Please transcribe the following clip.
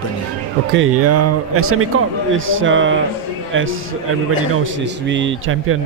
Okay, SMEcorp is, as everybody knows, is we champion